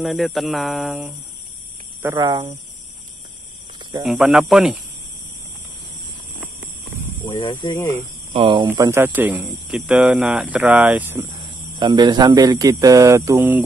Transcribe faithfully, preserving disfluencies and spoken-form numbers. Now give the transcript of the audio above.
Dia tenang, terang. Umpan apa ni? Umpan cacing ni. Oh, umpan cacing. Kita nak try sambil-sambil kita tunggu.